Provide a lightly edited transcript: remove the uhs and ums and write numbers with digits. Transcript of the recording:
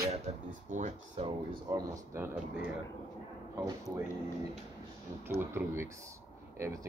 At this point, so it's almost done up there. Hopefully in 2 or 3 weeks everything.